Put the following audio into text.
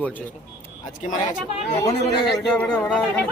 বলছে? আজকে মারা গেছে। এখন এবারে ওইটা এবারে ওরা।